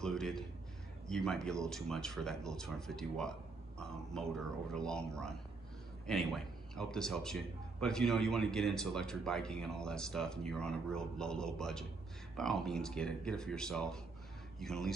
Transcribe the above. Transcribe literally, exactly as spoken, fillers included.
Included, you might be a little too much for that little two hundred fifty watt um, motor over the long run. Anyway, I hope this helps you. But if you know you want to get into electric biking and all that stuff and you're on a real low, low budget, by all means get it. Get it for yourself. You can at least